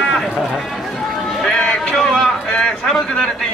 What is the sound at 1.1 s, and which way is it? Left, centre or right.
Run, centre.